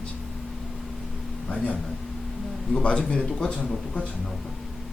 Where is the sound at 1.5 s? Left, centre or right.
Left.